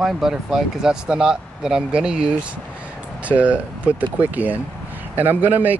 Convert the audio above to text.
Butterfly, because that's the knot that I'm going to use to put the Kwikee in. And I'm going to make